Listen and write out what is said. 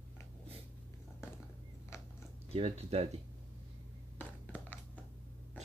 Give it to Daddy.